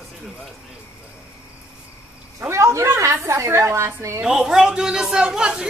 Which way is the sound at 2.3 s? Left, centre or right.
Right.